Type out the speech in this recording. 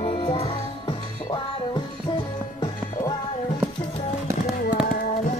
What are we to do? What are we to say to one?